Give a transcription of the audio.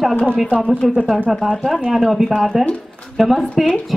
ल्होमे तमुसुको तर्फबाट न्यानो अभिवादन, नमस्ते।